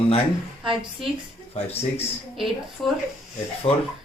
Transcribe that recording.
9 56 56 84 84।